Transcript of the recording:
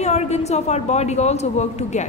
Organs of our body also work together.